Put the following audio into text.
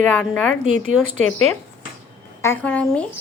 রান্নার দ্বিতীয় স্টেপে। এখন আমি